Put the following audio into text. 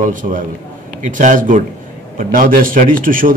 Survival. It's as good. But now there are studies to show